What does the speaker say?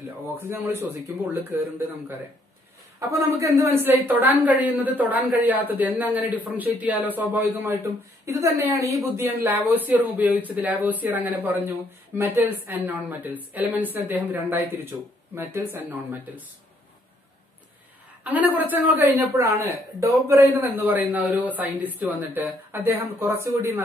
Oxygen നമ്മൾ ശ്വസിക്കുമ്പോൾ ഉള്ളിൽ കയറുന്നുണ്ട് നമുക്കറിയാം. അപ്പൊ നമുക്ക് എന്ത് മനസ്സിലായി? തൊടാൻ കഴിയുന്നത് തൊടാൻ കഴിയാത്തത് എന്നങ്ങനെ ഡിഫറൻഷിയേറ്റ് ചെയ്യാലോ സ്വാഭാവികമായിട്ടും. ഇത് തന്നെയാണ് ഈ ബുദ്ധിയാണ് ലാവോസിയറും ഉപയോഗിച്ചത്. ലാവോസിയർ അങ്ങനെ പറഞ്ഞു, metals and non metals. എലമെന്റ്സിനെ അദ്ദേഹം രണ്ടായി തിരിച്ചു, metals and non metals. അങ്ങനെ കുറച്ചങ്ങ് കഴിഞ്ഞപ്പോഴാണ് ഡോബറൈനർ എന്ന് പറയുന്ന ഒരു സയന്റിസ്റ്റ് വന്നിട്ട് അദ്ദേഹം കുറച്ചുകൂടി